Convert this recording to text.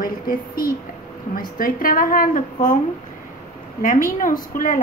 Vueltecita. Como estoy trabajando con la minúscula,